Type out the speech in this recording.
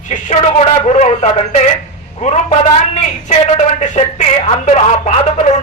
శిష్యుడు కూడా గురువు అవుతాడంటే గురు పదాన్ని ఇచ్చేటటువంటి శక్తి అందులో ఆ పాదుకలు.